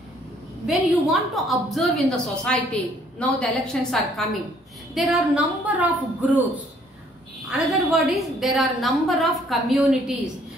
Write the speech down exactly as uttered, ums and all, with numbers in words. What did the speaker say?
When you want to observe in the society, now the elections are coming, there are number of groups. Another word is there are number of communities.